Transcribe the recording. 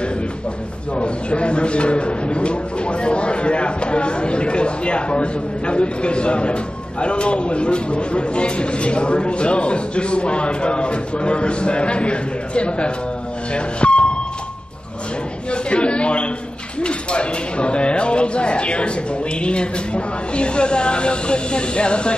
Yeah, because I don't know when we're close to No. This is just on whoever's standing here. Tim. Okay. Tim? You okay? Good morning. What the hell was that? Ears are bleeding at this point. Can you throw that on real quick, Tim? Yeah, that's.